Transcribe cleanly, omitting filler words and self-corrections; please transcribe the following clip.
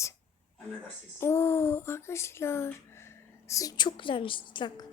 Emredersiniz. Oo arkadaşlar. Siz çok güzelmiş ıslak.